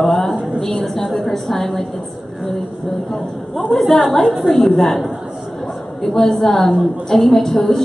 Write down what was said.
Being in the snow for the first time, like, it's really, really cold. What was that like for you then? It was, I think my toes